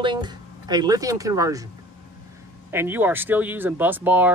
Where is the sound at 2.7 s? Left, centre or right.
Centre.